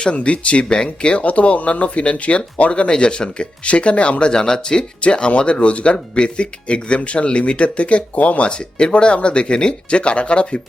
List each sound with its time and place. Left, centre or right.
0.0 s speech: left
1.3 s speech: left; by 4.9 s centre
4.9 s speech: left
8.4 s speech: left